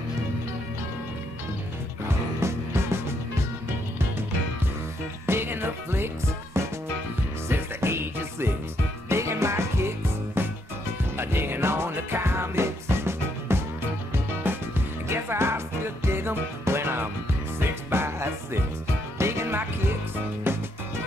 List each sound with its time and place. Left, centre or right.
2.4 s music: right
5.2 s music: right
7.4 s music: right
9.1 s music: right
15.0 s music: right
20.5 s music: right